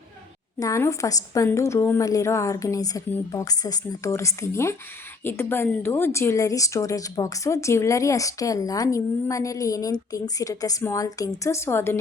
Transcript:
ನಾನು ಫಸ್ಟ್ ಬಂದು ರೂಮಲ್ಲಿರೋ ಆರ್ಗನೈಸರ್ ಬಾಕ್ಸಸ್ನ ತೋರಿಸ್ತೀನಿ. ಇದು ಬಂದು jewellery storage box. Jewellery ಅಷ್ಟೇ ಅಲ್ಲ, ನಿಮ್ಮ ಮನೇಲಿ ಏನೇನು ಥಿಂಗ್ಸ್ ಇರುತ್ತೆ, small things, so ಅದನ್ನೆಲ್ಲ.